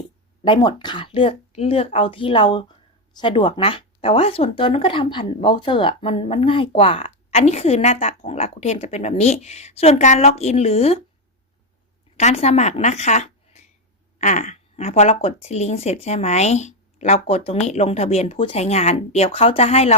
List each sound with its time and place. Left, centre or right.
0.4 s speech: centre
12.1 s speech: left